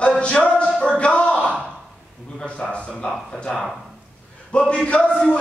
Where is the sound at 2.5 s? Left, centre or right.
Left.